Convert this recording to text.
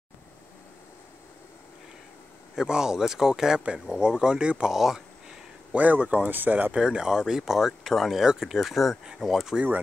Hey, Paul, let's go camping. Well, what are we going to do, Paul? Well, we're going to set up here in the RV park, turn on the air conditioner, and watch reruns.